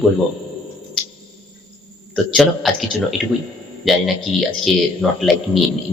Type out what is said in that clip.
বলবো। তো চলো, আজকের জন্য এটুকুই। জানি না কি আজকে not like me.